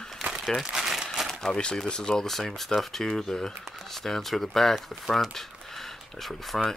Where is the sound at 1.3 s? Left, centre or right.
Centre.